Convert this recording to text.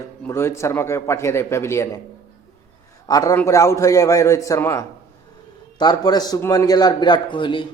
রোহিত শর্মাকে পাঠিয়ে দেয় প্যাভিলিয়নে। 8 রান করে আউট হয়ে যায় ভাই রোহিত শর্মা। তারপরে শুভমান গিল আর বিরাট কোহলি।